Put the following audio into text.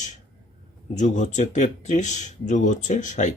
যোগ হচ্ছে 33 যোগ হচ্ছে 37।